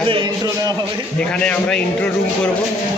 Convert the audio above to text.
Intro দেওয়া হবে। এখানে আমরা ইন্ট্রো রুম করব।